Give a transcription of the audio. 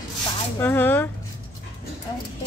Ajá.